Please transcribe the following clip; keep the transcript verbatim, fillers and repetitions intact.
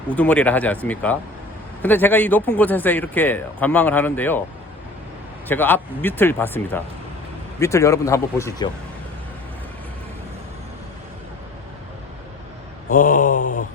우두머리라 하지 않습니까? 근데 제가 이 높은 곳에서 이렇게 관망을 하는데요. 제가 앞 밑을 봤습니다. 밑을 여러분 한번 보시죠. 어.